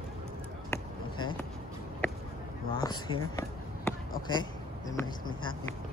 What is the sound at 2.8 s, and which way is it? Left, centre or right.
Speech, centre.